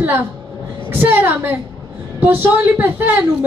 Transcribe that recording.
Ξέραμε πως όλοι πεθαίνουμε.